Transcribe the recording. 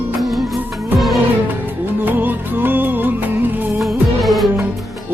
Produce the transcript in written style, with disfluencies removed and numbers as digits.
Unuttun mu?